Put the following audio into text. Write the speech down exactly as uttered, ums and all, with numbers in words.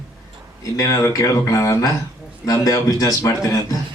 ಇನ್ನೇನಾದ್ರು ಕೇಳ್ಬೇಕಣ್ಣ ನನ್ನ, ನಂದು ಯಾವ ಬಿಸ್ನೆಸ್ ಮಾಡ್ತೀನಿ ಅಂತ.